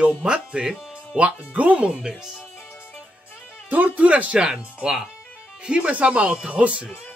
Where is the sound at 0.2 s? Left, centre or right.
Centre.